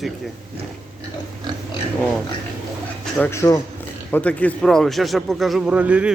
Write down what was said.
О. Так що, отакі справи. Ще покажу бройлерів.